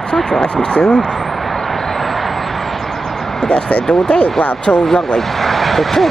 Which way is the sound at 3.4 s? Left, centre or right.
Left.